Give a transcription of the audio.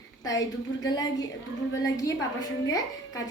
তাই দুপুরবেলা গিয়ে পাপার সঙ্গে কাজে।